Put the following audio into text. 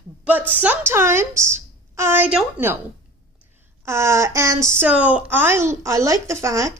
But sometimes I don't know. And so I like the fact